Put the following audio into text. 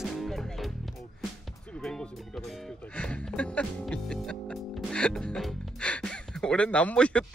すぐ弁護士の味方につけるタイプ。俺何も言っ